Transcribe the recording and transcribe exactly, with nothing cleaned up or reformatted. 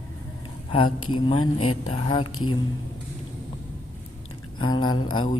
Hakiman eta hakim alal.